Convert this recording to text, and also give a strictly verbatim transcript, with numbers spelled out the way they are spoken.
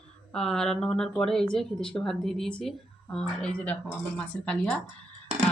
আর রান্নাবান্নার পরে এই যে ক্ষিতীশকে ভাত দিয়ে দিয়েছি। আর এই যে দেখো আমার মাছের কালিয়া।